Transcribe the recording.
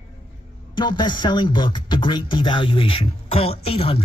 Best-selling book, The Great Devaluation. Call 800.